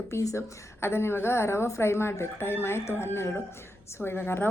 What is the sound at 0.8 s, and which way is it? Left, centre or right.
A woman's voice, left.